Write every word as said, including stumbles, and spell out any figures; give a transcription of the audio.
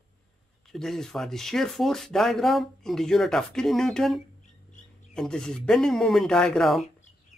So this is for the shear force diagram in the unit of kilonewton, and this is bending moment diagram.